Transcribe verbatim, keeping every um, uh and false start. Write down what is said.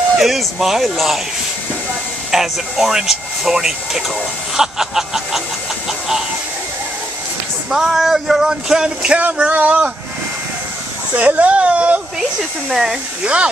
Is my life as an orange thorny pickle. Smile, you're on candid camera. Say hello. Spacious in there. Yeah.